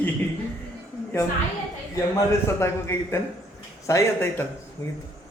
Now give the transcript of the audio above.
MRS ಅಂತ ಹಾಕ್ಬೇಕಾಗಿತ್ತೇನು? ಸಾಯಿ ಅಂತ ಐತಲ್ಲ, ಮುಗೀತು.